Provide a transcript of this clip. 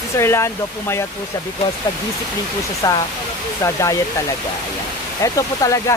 Si Sir Lando, pumayat po siya because nag-discipline po siya sa diet talaga. Ayan. Ito po talaga.